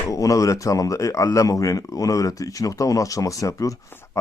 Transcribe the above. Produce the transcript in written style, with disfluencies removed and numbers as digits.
Ona öğretti anlamda. Ey allemehu yani ona öğretti. İki nokta, ona açıklamasını yapıyor.